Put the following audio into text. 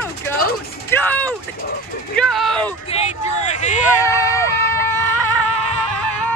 Goat! Goat! Goat! Danger ahead!